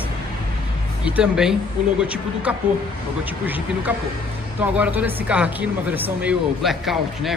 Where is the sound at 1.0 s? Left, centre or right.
Centre.